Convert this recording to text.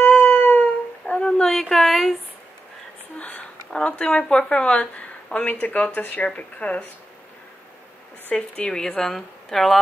I don't know, you guys. I don't think my boyfriend would want me to go this year because of safety reason. There are a lot